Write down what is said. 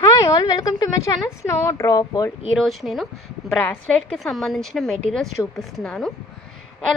Hi all, welcome to my channel Snow Drop World. ఈరోజు నేను బ్రాస్లెట్కి సంబంధించిన మెటీరియల్స్ చూపిస్తున్నాను.